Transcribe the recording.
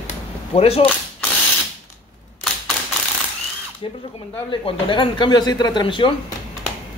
Por eso siempre es recomendable cuando le hagan el cambio de aceite a la transmisión.